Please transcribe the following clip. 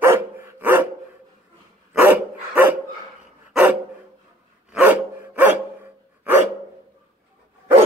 (no speech)